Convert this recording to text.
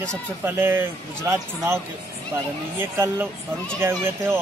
सबसे पहले गुजरात चुनाव के बारे में, ये कल भरूच गए हुए थे।